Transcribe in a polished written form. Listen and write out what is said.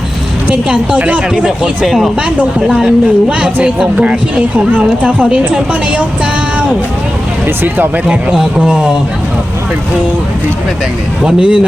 เป๋นก๋านต่อยอดธุรกิจของบ้านดงป่าลัน หรือว่าในตำบลขี้เหล็กของเฮานะเจ้า ขอเรียนเชิญป้อนายกเจ้า พิชิตก็ไม่แต่ง ครับ ก็ เป็นครูที่ไม่แต่งนี่ วันนี้น